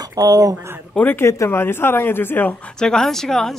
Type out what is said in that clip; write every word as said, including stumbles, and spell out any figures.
어, 오래케이트 많이 사랑해주세요. 제가 한 시간, 한